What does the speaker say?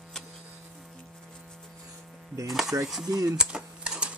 Dan strikes again.